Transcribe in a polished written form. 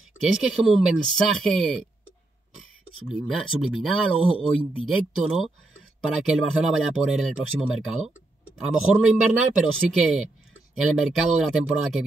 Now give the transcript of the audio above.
¿Creéis que es como un mensaje subliminal o indirecto, ¿no? Para que el Barcelona vaya por él en el próximo mercado? A lo mejor no invernal, pero sí que en el mercado de la temporada que